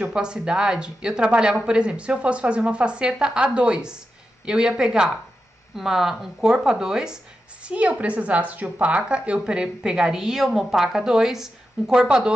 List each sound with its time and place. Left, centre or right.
0.0 s a woman's voice: centre